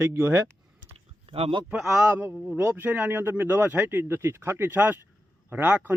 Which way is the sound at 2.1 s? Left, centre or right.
Right.